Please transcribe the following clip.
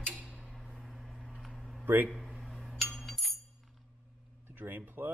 Break the drain plug.